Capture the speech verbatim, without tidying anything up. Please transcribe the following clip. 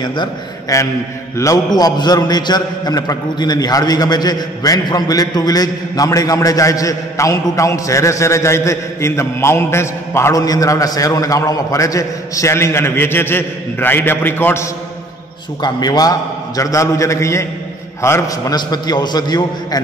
અંદર. And love to observe nature, એમને પ્રકૃતિને નિહાળવી ગમે છે. Went from village to village, ગામડે ગામડે જાય છે. Town to town, શહેરે શહેરે જાય છે. In the mountains, પહાડોની અંદર આવેલા શહેરો અને ગામડાઓમાં ફરે છે. સેલિંગ, અને વેચે છે. ડ્રાઈડ એપ્રિકોટ્સ, સૂકા મેવા, જરદાલુ જેને કહીએ, હર્બ્સ, વનસ્પતિ ઔષધિઓ. એન્ડ.